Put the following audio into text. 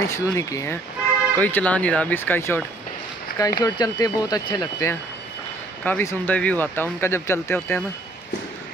शुरू नहीं किए हैं, कोई चला नहीं रहा अभी। स्काई शॉट चलते बहुत अच्छे लगते हैं, काफ़ी सुंदर व्यू आता है उनका जब चलते होते हैं ना।